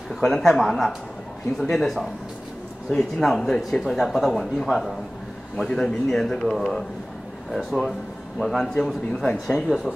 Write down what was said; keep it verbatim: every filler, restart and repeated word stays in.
可能太忙了，平时练得少，所以经常我们这里切磋一下，把它稳定化。我觉得明年这个，呃，说，我刚节目是临时很谦虚的说。